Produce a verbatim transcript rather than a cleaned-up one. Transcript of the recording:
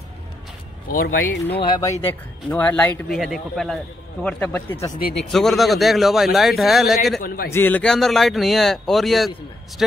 और भाई नो है भाई, देख नो है, लाइट भी है। देखो पहला शुक्र तक बत्ती चसदी देखी। शुक्र तक देख लो भाई, लाइट है लेकिन झील के अंदर लाइट नहीं है। और ये।